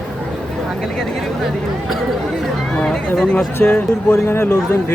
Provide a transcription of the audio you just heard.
এবং হচ্ছে প্রচুর পরিমাণে লোকজন।